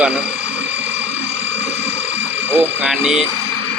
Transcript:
ก่อนนะ โอ้ งานนี้